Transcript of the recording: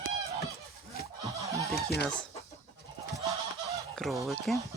Ось такі у нас кролики.